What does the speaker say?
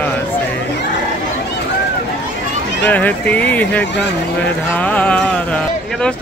से बहती है गंगधारा। ठीक है दोस्तों।